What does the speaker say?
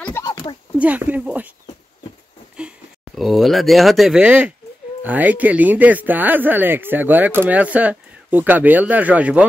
Ya me voy. Hola, déjate ver. Ai, que linda estás, Alex. Agora começa o cabelo da Jorge. Vamos.